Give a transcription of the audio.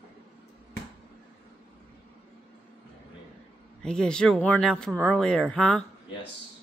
I guess you're worn out from earlier, huh? Yes.